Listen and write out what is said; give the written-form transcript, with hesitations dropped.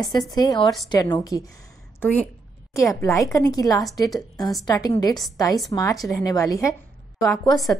SSA और steno की। तो ये के अप्लाई करने की last date, starting date 27 मार्च रहने वाली है। तो आपको।